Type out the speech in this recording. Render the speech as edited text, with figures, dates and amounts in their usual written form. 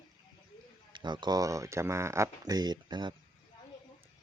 เราก็จะมาอัปเดตนะครับ